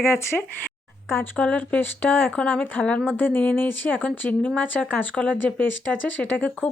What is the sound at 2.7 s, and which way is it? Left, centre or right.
Speech, left.